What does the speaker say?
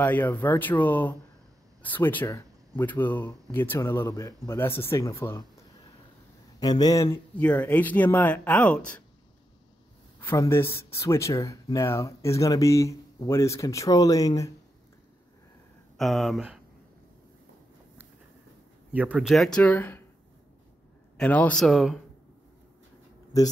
By your virtual switcher, which we'll get to in a little bit, but that's the SignalFlow. And then your HDMI out from this switcher now is going to be what is controlling your projector and also this.